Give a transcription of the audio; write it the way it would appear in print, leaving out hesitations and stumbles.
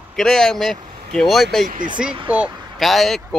Créanme que voy 25, cae.